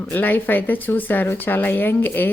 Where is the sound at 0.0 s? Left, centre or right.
Centre.